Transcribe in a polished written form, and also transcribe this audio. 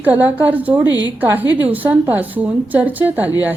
कलाकार जोडी काही दिवसांपासून चर्चेत आली आहे.